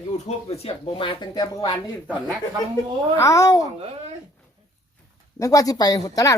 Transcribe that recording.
ยูทูบไปเสียกบ่มาตั้งแต่เมื่อวานนี้ตอนแรกทำโอ้ย เอ้า เอ้ย นึกว่าสิไปตลาด